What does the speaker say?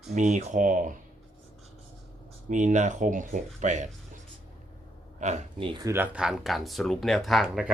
มีนาคม 68นี่คือหลักฐานการสรุปแนวทางนะครับ